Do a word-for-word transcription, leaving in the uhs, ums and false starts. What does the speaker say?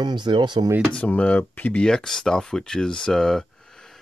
They also made some uh, P B X stuff, which is uh,